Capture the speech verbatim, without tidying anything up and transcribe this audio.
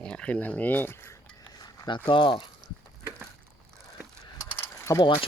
เนี่ยขึ้นทางนี้ แล้วก็ เขาบอกว่า